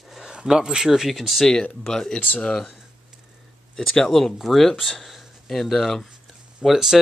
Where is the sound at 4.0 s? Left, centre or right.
Centre.